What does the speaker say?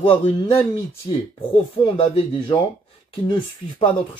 Une amitié profonde avec des gens qui ne suivent pas notre